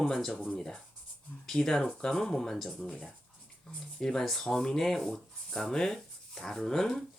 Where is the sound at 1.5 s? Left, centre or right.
Centre.